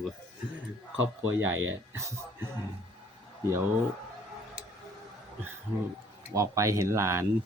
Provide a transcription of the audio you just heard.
ครอบครัวใหญ่อะ เดี๋ยว ออกไปเห็นหลาน